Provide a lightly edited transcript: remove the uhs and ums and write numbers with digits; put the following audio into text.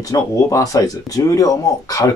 チのオーバーサイズ、重量も軽。